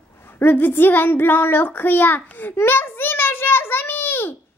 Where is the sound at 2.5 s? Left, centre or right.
Left.